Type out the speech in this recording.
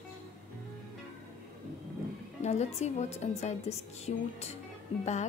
Now let's see what's inside this cute bag.